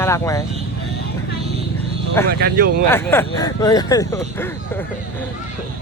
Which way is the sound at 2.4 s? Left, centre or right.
Right.